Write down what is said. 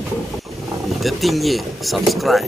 你的订阅、subscribe。